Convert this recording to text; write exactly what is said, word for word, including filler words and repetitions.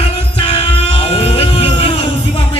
แล้วจ้า เอาเลยเที่ยวนี้มาดูซิว่าไม่